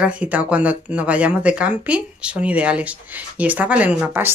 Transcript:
Terracita o cuando nos vayamos de camping son ideales. Y estas valen una pasta.